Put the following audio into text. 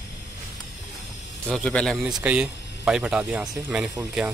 तो सबसे पहले हमने इसका ये पाइप हटा दिया यहाँ से, मैनिफोल्ड के यहाँ।